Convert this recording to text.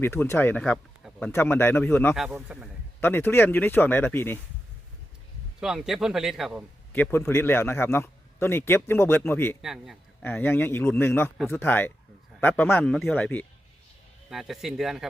พี่ทุนชัยนะครับ ครับผม บันช่ำบันไดเนาะพี่ทุนเนาะ ครับผมสักมันเลย ตอนนี้ทุเรียนอยู่ในช่วงไหนล่ะพี่นี่ ช่วงเก็บผลผลิตครับผม เก็บผลผลิตแล้วนะครับเนาะตอนนี้เก็บยังบ่เบิดมั้พี่ ย่างครับ ยังอีกรุ่นหนึ่งเนาะรุ่นสุดท้าย ใช่ ตัดประมาณวันที่เท่าไหร่พี่ น่าจะสิ้นเดือนครับ